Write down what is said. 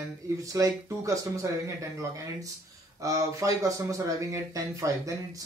And if it's like 2 customers arriving at 10 o'clock and it's 5 customers arriving at 10:05, then it's